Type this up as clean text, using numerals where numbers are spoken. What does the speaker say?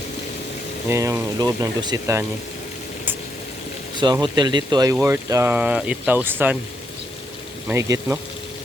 Yan yung loob ng Dusit Thani. So ang hotel dito ay worth 8,000 mahigit, no?